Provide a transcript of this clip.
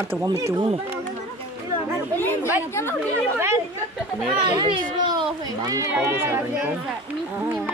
Te voy a meter uno. Miércoles van todos al rincón.